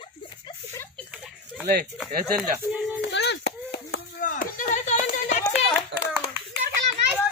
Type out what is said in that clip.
লে, এ চল যা। চলুন। চলুন, চলুন, যাচ্ছে। সুন্দর খেলা, নাইস।